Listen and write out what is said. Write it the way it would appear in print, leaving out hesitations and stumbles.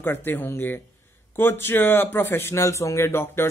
करते होंगे, कुछ प्रोफेशनल्स होंगे, डॉक्टर्स।